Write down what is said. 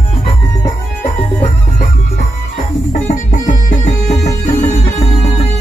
(no speech)